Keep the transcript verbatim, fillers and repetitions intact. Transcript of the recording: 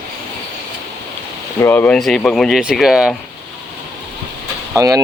Grabe ang sipag mo, Jessica. Ang